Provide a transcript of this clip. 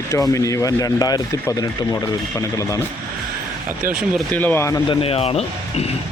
Mini van 2018 model വിൽപ്പനക്കുള്ളതാണ്. അത്യാവശ്യം വൃത്തിയുള്ള വാഹനം തന്നെയാണ്.